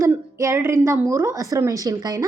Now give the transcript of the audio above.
2ರಿಂದ 3 ಹಸಿರು ಮೆಣಸಿನ್ಕಾಯಿನ.